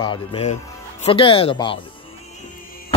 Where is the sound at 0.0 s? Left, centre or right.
Centre.